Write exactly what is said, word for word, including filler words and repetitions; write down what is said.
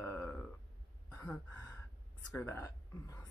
Uh, screw that.